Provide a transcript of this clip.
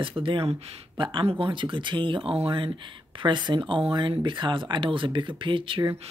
For them, but I'm going to continue on pressing on because I know it's a bigger picture.